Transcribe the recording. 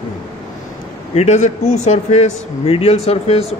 It has a two surface, medial surface.